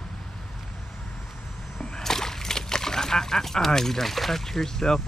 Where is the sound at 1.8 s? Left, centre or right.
Centre.